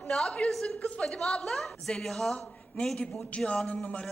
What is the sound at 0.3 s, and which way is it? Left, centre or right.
Speech, left.